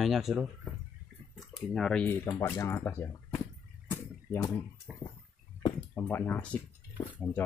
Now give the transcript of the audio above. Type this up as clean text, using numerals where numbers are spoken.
Ini aja lur, nyari tempat yang atas ya, yang tempatnya asik.